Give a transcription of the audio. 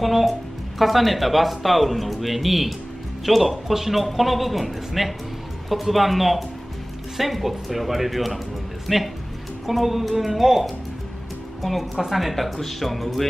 この重ねたバスタオルの上に、ちょうど腰のこの部分ですね、骨盤の仙骨と呼ばれるような部分ですね、この部分をこの重ねたクッションの上